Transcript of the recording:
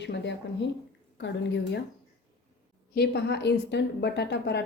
मध्ये आपण हे काढून घेऊया. हे पहा, इन्स्टंट बटाटा पराठा.